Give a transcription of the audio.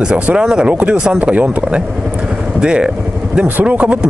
ですよ。それはなんか63とか4とかね。でもそれをかぶっても